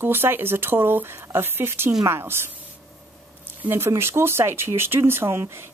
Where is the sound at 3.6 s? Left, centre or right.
Right.